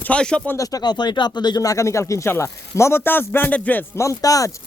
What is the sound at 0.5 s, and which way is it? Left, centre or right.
A man's voice, left.